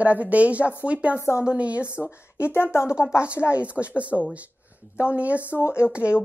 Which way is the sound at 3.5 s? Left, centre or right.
Right.